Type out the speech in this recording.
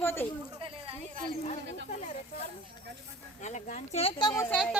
పోతాయి. చేస్తాము.